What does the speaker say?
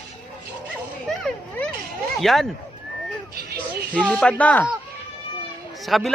Yan. Lilipad na. Sa kabila.